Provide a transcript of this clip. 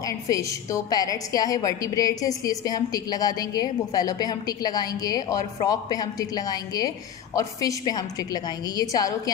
And fish. तो parrots क्या है, वर्टिब्रेट्स है, इसलिए इस पर हम टिक लगा देंगे। बुफेलो पे हम टिक लगाएंगे और फ्रॉग पे हम टिक लगाएंगे और फिश पे हम टिक लगाएंगे। ये चारों क्या